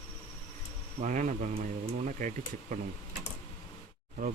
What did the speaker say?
வாங்க, நம்ம இதை ஒன்று ஒன்றா கழட்டி செக் பண்ணுவோம். ஹலோ.